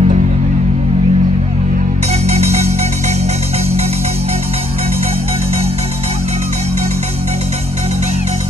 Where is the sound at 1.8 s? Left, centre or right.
Right.